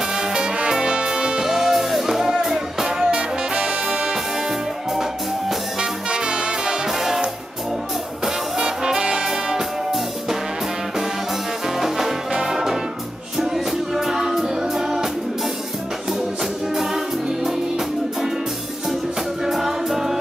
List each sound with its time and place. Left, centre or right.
0.1 s music: centre
5.8 s music: centre
6.9 s music: centre
8.5 s brass instrument: centre
11.6 s brass instrument: centre
13.4 s music: centre
16.7 s music: centre
19.4 s music: centre